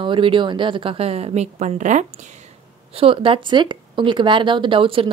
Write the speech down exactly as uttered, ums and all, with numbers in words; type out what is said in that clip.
ஒரு வீடியோ வந்து அதுக்காக மேக் பண்ணுறேன். So that's it. உங்களுக்கு வேறு ஏதாவது டவுட்ஸ் இருந்தால்.